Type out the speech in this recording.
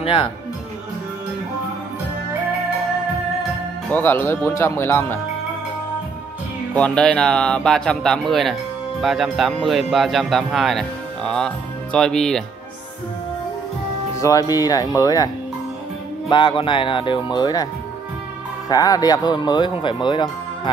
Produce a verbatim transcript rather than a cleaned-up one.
Nha. Có cả lưới bốn trăm mười lăm này. Còn đây là ba trăm tám mươi này, ba trăm tám mươi, ba trăm tám mươi hai này. Đó, Joby này. Joby này mới này. Ba con này là đều mới này. Khá là đẹp thôi, mới không phải mới đâu.